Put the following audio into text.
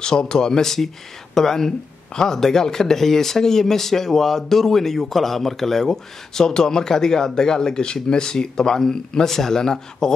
Sababtoo ah Messi dabcan ha dagaal ka dhexeeya isaga iyo Messi waa door weyn ayuu ka lahaa marka la eego, sababtoo ah marka adiga aad dagaal la gashid Messi dabcan ma sahlana.